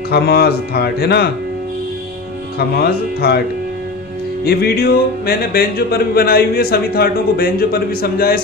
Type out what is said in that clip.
Khamaj that है ना, Khamaj that. ये वीडियो मैंने बेंजो पर भी बनाई हुई है, सभी थाटों को बेंजो पर भी समझाया।